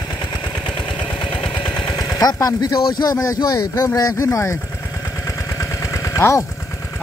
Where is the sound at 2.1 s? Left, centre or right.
Left.